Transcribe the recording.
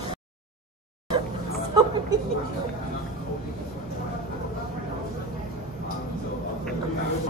So mean.